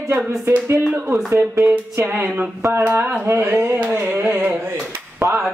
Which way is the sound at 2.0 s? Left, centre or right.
Right.